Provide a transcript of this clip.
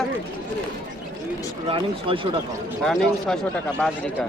Running 600 টাকা। Running 600 টাকা বাজরিকা।